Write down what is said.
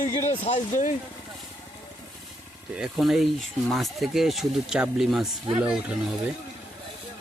তো এখন এই মাছ থেকে শুধু চাবলি মাছগুলো উঠানো হবে।